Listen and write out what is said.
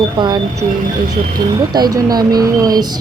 পান, চুন এইসব কিনবো, তাই জন্য আমিও এসেছি।